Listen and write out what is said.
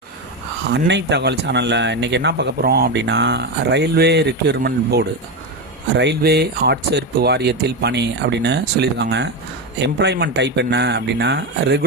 அன்னை தகவல் சேனலில் இன்றைக்கி என்ன பார்க்க போகிறோம் அப்படின்னா, railway recruitment board, railway ஆட்சேர்ப்பு வாரியத்தில் பணி அப்படின்னு சொல்லியிருக்காங்க. எம்ப்ளாய்மெண்ட் டைப் என்ன அப்படின்னா, ரெகுலர்.